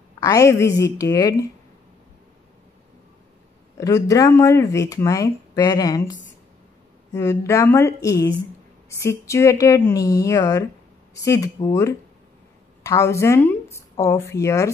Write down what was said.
I visited Rudramal with my parents. Rudramal is situated near Siddhpur. Thousands of years.